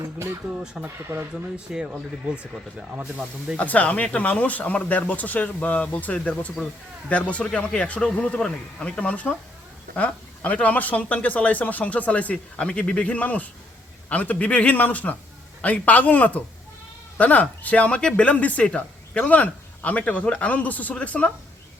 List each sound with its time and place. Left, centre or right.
0.0 s speech: right
0.6 s speech: centre
0.9 s speech: right
1.7 s speech: centre
3.6 s a man's voice: centre